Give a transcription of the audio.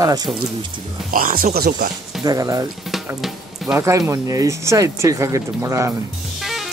ら食事してるわ。ああ、そうかそうか。だから若いもんには一切手かけてもらわない。